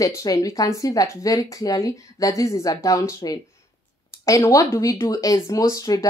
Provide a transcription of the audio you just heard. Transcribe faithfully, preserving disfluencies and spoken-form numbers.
The trend, we can see that very clearly that this is a downtrend. And what do we do as most traders?